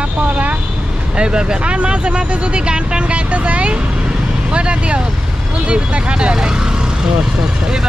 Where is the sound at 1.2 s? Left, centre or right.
Centre.